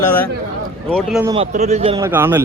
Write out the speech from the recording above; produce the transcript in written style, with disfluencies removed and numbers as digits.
അല്ലാതെ റോട്ടിലൊന്നും അത്ര ഒരു ജനങ്ങളെ കാണുന്നില്ല.